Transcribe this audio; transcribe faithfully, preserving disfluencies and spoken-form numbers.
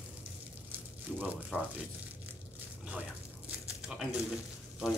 Do well with Frosties. So yeah, so I'm gonna get going.